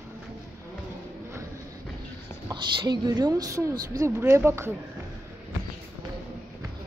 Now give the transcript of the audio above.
Şey görüyor musunuz? Bir de buraya bakın.